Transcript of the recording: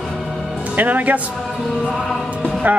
And then I guess